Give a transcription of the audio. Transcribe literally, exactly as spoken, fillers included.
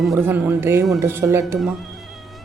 முருகன் ஒன்றே ஒன்று சொல்லட்டுமா?